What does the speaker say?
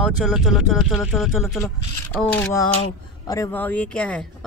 चलो चलो चलो चलो चलो चलो चलो। ओ वाह, अरे वाह, ये क्या है?